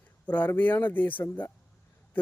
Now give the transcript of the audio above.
ஒரு அருமையான தேசம்தான்.